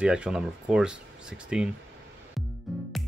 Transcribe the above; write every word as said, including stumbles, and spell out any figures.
The actual number of cores, sixteen.